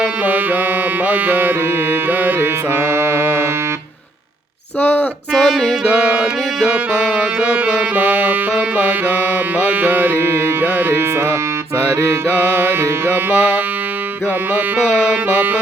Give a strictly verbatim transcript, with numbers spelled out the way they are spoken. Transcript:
మ గ మ గ రి గ రి సా. స స ని ద ని ద ప ద ప మ ప మ గ మ గ రి గ రి స స రి గ రి గ మ గ మ ప మ ప.